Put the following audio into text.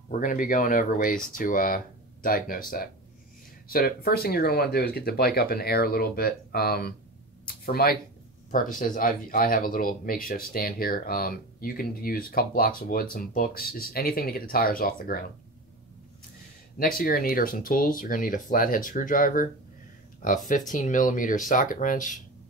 We're going to be going over ways to diagnose that. So the first thing you're going to want to do is get the bike up in the air a little bit. For my purposes, I have a little makeshift stand here. You can use a couple blocks of wood, some books, just anything to get the tires off the ground. Next thing you're going to need are some tools. You're going to need a flathead screwdriver, a 15 millimeter socket wrench,